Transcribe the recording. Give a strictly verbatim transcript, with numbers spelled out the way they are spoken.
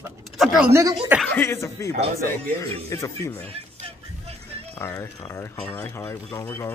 It's a girl, nigga. It's a female. So How is that gay? It's a female. All right, all right, all right, all right. We're going, we're going.